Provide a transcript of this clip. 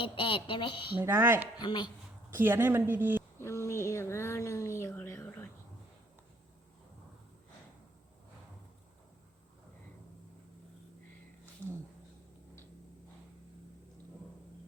แอดได้ไหม ไม่ได้ ทำไม เขียนให้มันดี ยังมีอีกแล้วหนึ่งอีกแล้วด้วย